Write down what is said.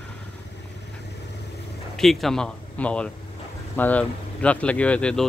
ठीक था माहौल, मतलब दरख्त लगे हुए थे, दो।